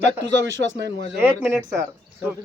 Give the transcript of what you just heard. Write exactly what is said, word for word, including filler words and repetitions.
नाही, तुझा विश्वास नाही ना माझ्यावर? एक मिनिट सर.